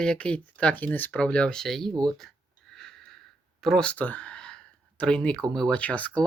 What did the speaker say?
Який так і не справлявся. І от просто тройник омивача скла.